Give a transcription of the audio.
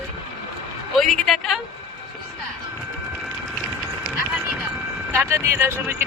ওইদিকে দেখাও, টাটা দিয়ে দাও সবাইকে।